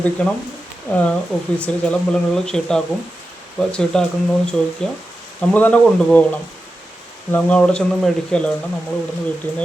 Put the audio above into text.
ചോദിക്കണം ഓഫീസിൽ. ചില അമ്പലങ്ങളിൽ ചീട്ടാക്കും. അപ്പോൾ ചീട്ടാക്കണമെന്ന് ചോദിക്കുക. നമ്മൾ തന്നെ കൊണ്ടുപോകണം. നമ്മൾ അവിടെ ചെന്ന് മേടിക്കുകയല്ല വേണ്ട, നമ്മൾ ഇവിടുന്ന് വീട്ടിൽ നിന്ന്.